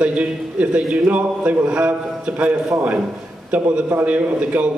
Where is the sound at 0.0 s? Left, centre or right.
Right.